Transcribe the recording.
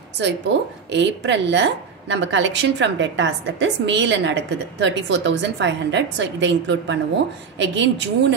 So இப்போது ஏப்ரலில் நம்ம collection from debtors, that is மேல நடக்குது, 34,500. ஸோ இதை இன்க்ளூட் பண்ணுவோம். எகெயின் ஜூனுக்கு.